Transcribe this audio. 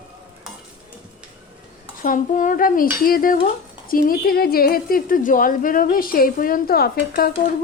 সম্পূর্ণটা মিশিয়ে দেব। চিনি থেকে যেহেতু একটু জল বেরোবে সেই পর্যন্ত অপেক্ষা করব।